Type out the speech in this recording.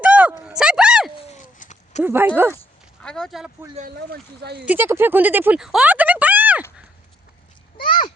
तू सायपळ तू bye गो. अगं, त्याला फुल द्यायला म्हणती जाईल. तिच्या फेकून देते फुल. ओ, तुम्ही पळा.